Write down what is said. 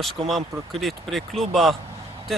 Ko imam pokrit prek kluba, potem.